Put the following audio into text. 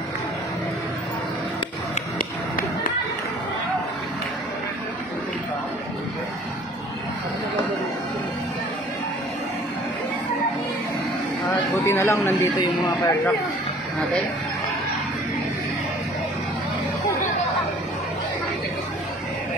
At buti na lang nandito yung mga fire truck natin.